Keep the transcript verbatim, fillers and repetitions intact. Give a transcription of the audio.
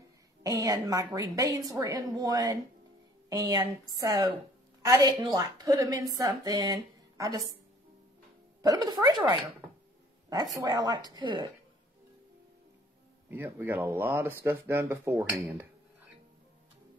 And my green beans were in one. And so I didn't like put them in something. I just put them in the refrigerator. That's the way I like to cook. Yep, we got a lot of stuff done beforehand.